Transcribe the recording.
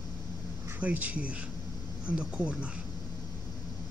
Right here on the corner.